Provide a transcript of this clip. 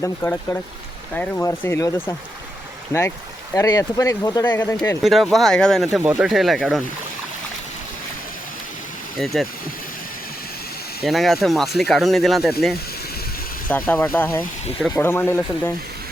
एकदम कडक कडक. काय रे मरसे हिलवत असा नाही. अरे याचं पण एक भोतड आहे एखाद्या ठेवेल. मित्र पहा, एखाद्या ते भोतड ठेवला काढून याच्यात. येणार का आता मासली काढून नाही दिला त्यातली. साटा बाटा आहे इकडे. कोढं मांडेल असेल ते.